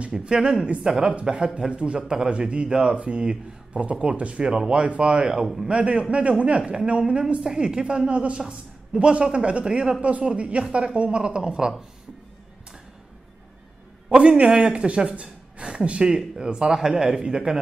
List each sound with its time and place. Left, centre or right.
0.1 s a man's voice: centre
0.8 s a man's voice: right
14.1 s a man's voice: right